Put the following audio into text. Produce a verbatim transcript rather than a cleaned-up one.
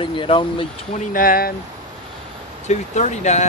At only twenty-nine two thirty-nine.